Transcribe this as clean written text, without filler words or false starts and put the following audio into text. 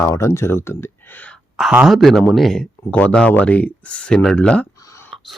రావడం జరుగుతుంది. ఆ దినమునే గోదావరి సినడ్ల.